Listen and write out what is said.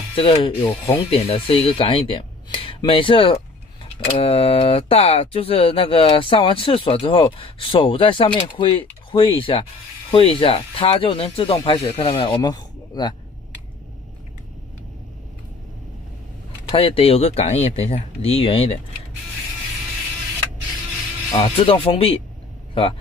这个有红点的是一个感应点，每次就是那个上完厕所之后，手在上面挥一下，挥一下，它就能自动排水，看到没有？我们来，它也得有个感应，等一下离远一点，啊，自动封闭，是吧？